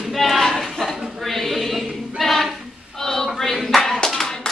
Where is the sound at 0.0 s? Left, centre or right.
Centre.